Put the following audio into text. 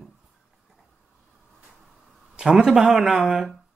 සමථ භාවනාව.